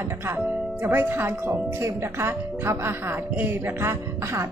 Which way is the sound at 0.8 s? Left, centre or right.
Right.